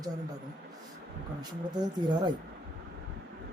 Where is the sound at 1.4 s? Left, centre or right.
Centre.